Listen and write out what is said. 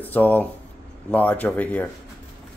It's all large over here.